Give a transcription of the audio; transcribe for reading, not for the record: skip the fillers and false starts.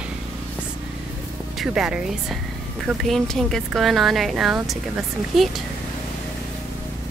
Two batteries. Propane tank is going on right now to give us some heat.